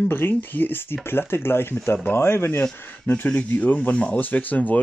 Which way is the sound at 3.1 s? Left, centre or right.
Left.